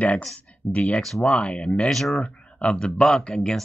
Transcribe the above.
Index DXY, a measure of the buck against